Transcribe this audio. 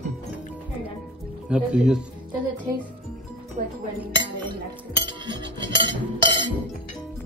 Here, Dad. You have to use. Does it taste like when you had it in Mexico?